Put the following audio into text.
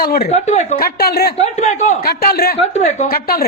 ನೋಡ್ರಿ. ಕಟ್ಬೇಕು. ಕಟ್ಟಲ್ರಿ. ಕಟ್ಬೇಕು. ಕಟ್ಟಲ್ರಿ. ಕಟ್ಬೇಕು. ಕಟ್ಟಲ್ರಿ.